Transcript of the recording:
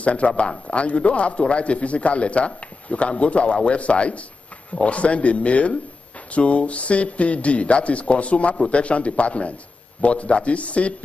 Central Bank. And you don't have to write a physical letter. You can go to our website or send a mail to CPD, that is Consumer Protection Department, but that is.